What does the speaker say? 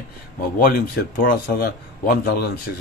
Volume सिर्फ थोड़ा सा था, 1600।